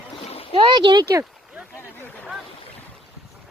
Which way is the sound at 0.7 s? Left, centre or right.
Right.